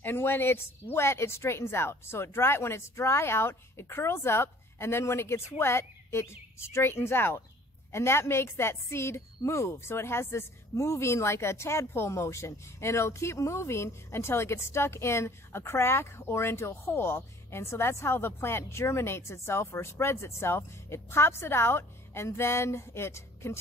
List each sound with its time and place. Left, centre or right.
0.0 s a woman's voice: left